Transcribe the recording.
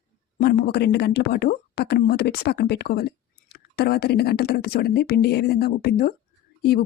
మనము ఒక 2 గంటల పాటు పక్కన మూత పెట్టి పక్కన పెట్టుకోవాలి. తర్వాత 2 గంటల తర్వాత చూడండి పిండి ఏ విధంగా ఉబ్బిందో. ఈ